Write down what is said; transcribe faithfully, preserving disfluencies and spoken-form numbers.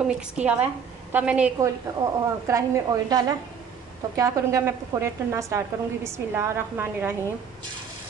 Mix किया हुआ है। तब मैंने एक कढ़ाई में ऑयल डाला। तो क्या करूँगा, मैं पकौड़े तलना स्टार्ट करूँगी। बिस्मिल्लाहिर्रहमानिर्रहीम।